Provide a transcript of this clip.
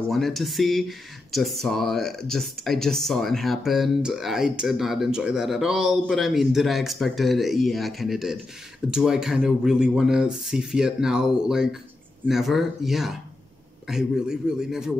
Wanted to see. I just saw it happened. I did not enjoy that at all, but I mean, did I expect it? Yeah, I kind of did. Do I kind of really want to see Fiat now? Like, never? Yeah. I really, really never.